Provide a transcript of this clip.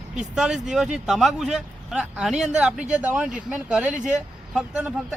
45 દિવસની તમાકુ છે અને આની અંદર આપણી જે દવાની ટ્રીટમેન્ટ કરેલી છે, ફક્ત ને ફક્ત.